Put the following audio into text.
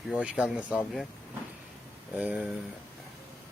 Hoş geldin Sabri.